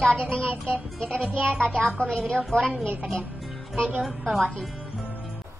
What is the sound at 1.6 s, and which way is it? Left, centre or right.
Speech, centre.